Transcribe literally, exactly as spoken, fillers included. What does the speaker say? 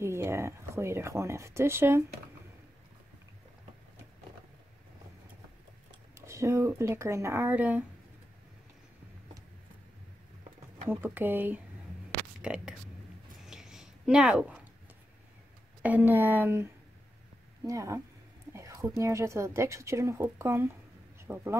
Die uh, gooi je er gewoon even tussen. Zo, lekker in de aarde. Hoppakee. Kijk. Nou. En um, ja, even goed neerzetten dat het dekseltje er nog op kan. Dat is wel belangrijk.